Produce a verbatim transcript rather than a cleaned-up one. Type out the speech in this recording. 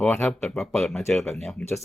ราะว่าถ้าเกิดว่าเปิดมาเจอแบบนี้ผมจะ